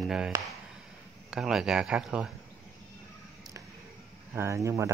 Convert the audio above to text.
Rồi các loài gà khác thôi. Nhưng mà.